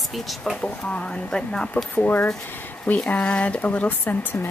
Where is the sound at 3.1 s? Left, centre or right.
Left.